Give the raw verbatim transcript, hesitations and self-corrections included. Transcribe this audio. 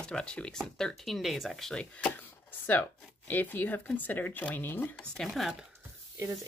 About two weeks and thirteen days actually. So if you have considered joining Stampin' Up, it is